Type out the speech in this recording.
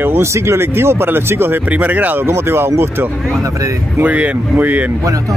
Un ciclo lectivo para los chicos de primer grado. ¿Cómo te va? Un gusto. ¿Cómo anda, Freddy? Muy bien, muy bien. Bueno, estamos